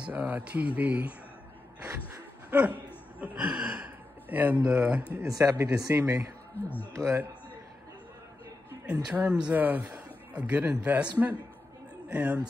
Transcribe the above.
TV and is happy to see me. But in terms of a good investment and